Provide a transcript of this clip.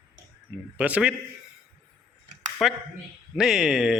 เปิดสวิตช์ แป๊กนี่